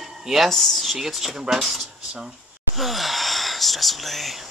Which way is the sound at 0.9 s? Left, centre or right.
Centre.